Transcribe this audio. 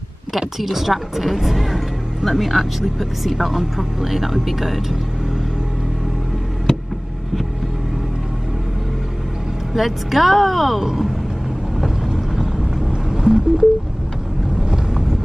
Get too distracted. Let me actually put the seatbelt on properly, that would be good. Let's go!